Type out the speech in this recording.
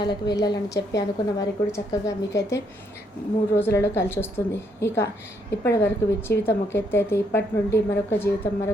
వెళ్ళాలని చెప్పి అనుకున్న వారికి కూడా చక్కగా మీకైతే 3 రోజులలో కలిసి వస్తుంది. ఇక ఇప్పటి వరకు వీరి జీవితం ఒక ఎత్తు అయితే ఇప్పటి నుండి మరొక జీవితం.